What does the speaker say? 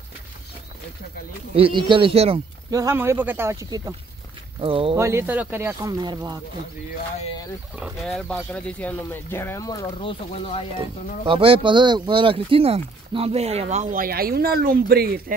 ¿Y qué le hicieron? Lo dejamos ir porque estaba chiquito. Oh. Polito lo quería comer, vaca. Sí, él va a creer diciéndome, llevemos los rusos cuando haya esto. No lo Ah, pues, pasó para la Cristina. No, ve ahí abajo, allá hay una lombriz.